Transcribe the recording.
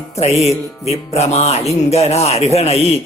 വിപ്രമാലിംഗനാർഹണൈ.